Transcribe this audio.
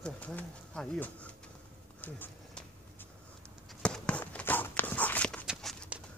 Ah, io. Sì.